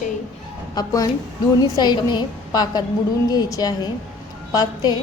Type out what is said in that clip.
आपण दोन्ही साईडने पाकात बुडवून घ्यायचे आहे. 5 ते.